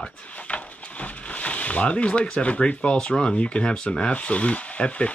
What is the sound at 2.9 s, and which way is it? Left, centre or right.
Speech, left.